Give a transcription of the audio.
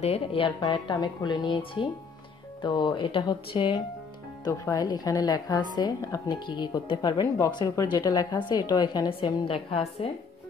Air ফ্রায়ারটা আমি খুলে নিয়েছি। তো এটা হচ্ছে তোফাইল, এখানে লেখা আছে আপনি কি কি করতে পারবেন। বক্সের উপরে যেটা লেখা আছে এটাও এখানে সেম লেখা আছে।